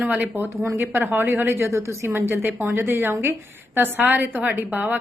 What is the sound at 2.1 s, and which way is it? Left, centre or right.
A woman's voice, right.